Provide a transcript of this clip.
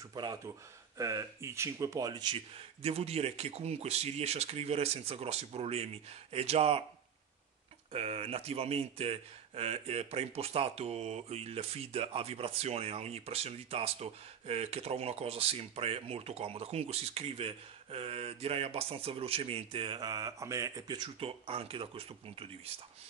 Superato i 5 pollici. Devo dire che comunque si riesce a scrivere senza grossi problemi. È già nativamente preimpostato il feed a vibrazione a ogni pressione di tasto, che trovo una cosa sempre molto comoda. Comunque si scrive direi abbastanza velocemente, a me è piaciuto anche da questo punto di vista.